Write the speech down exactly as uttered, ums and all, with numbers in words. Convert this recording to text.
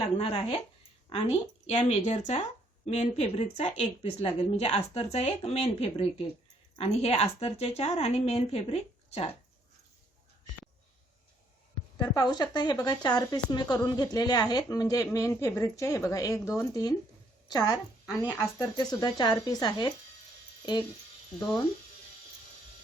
लागणार आहेत आणि या मेजरचा मेन फॅब्रिकचा एक पीस लागेल, म्हणजे अस्तरचा एक, मेन फॅब्रिक एक आणि हे अस्तरचे चार आणि मेन फॅब्रिक चार. तर पाहू शकता, हे बघा, चार पीस मी करून घेतलेले आहेत, म्हणजे मेन फॅब्रिकचे. हे बघा, एक, दोन, तीन, चार आणि अस्तरचे सुद्धा चार पीस आहेत. एक, दोन.